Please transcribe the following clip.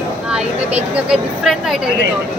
ഇതിന്റെ മേക്കിംഗ് ഒക്കെ ഡിഫറെന്റ് ആയിട്ട് എനിക്ക് തോന്നി.